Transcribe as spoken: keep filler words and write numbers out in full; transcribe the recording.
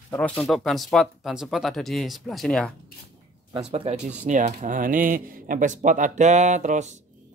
Terus untuk ban sport, ban sport ada di sebelah sini ya. Ban sport kayak di sini ya. Nah, ini M P Sport ada, terus.